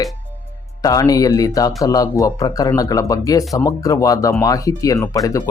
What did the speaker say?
ಠಾಣೆಯಲ್ಲಿ ದಾಖಲಾಗುವ ಪ್ರಕರಣಗಳ ಬಗ್ಗೆ ಸಮಗ್ರವಾದ ಮಾಹಿತಿಯನ್ನು ಪಡೆದುಕೊಳ್ಳಿ.